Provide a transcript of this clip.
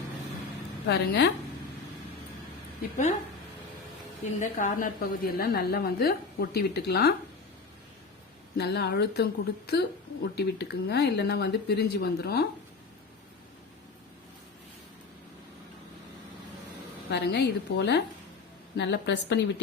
பாருங்க, இப்போ இந்த கார்னர் பகுதியெல்லாம் நல்லா வந்து ஒட்டி விட்டுக்கலாம். நல்லா அழுத்தம் கொடுத்து ஒட்டி விட்டுக்குங்க, இல்லைன்னா வந்து பிரிஞ்சு வந்துடும். பாருங்க, இது போல நல்லா ப்ரெஸ் பண்ணி விட்டு.